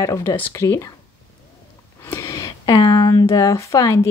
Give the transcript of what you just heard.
Of the screen and find.